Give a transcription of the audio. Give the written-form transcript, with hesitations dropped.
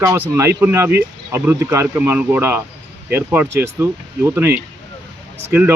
కావాల్సిన నైపుణ్యాభి అభివృద్ధి కార్యక్రమాలను కూడా ఏర్పాటు చేస్తూ యువతని స్కిల్.